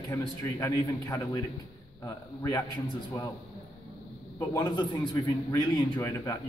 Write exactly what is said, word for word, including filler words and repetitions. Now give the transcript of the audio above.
Chemistry and even catalytic uh, reactions as well. But one of the things we've really enjoyed about